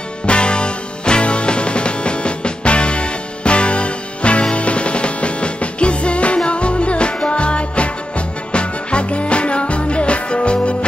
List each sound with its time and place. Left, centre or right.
0.3 s music: left